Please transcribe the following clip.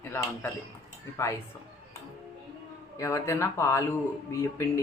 ఇలా ఉంటుంది ఈ పాయసం. ఎవరు తిన్నా పాలు బియ్యపిండి.